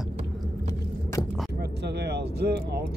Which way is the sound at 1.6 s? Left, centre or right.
Right.